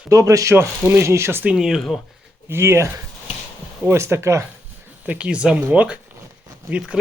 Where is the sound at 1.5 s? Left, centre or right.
Centre.